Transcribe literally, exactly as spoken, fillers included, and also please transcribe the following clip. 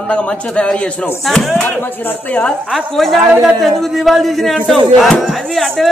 మంచిగా తయారు చేసినావు, మంచిగా నడతాయా? ఆ కోళ్ళ ఎందుకు దీపాలు తీసినాయి అంటావు? అవి అడ్డ.